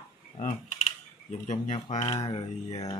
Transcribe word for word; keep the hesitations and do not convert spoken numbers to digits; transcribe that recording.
Không? Dùng trong nha khoa rồi.